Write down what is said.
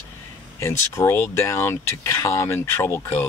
and scroll down to common trouble codes.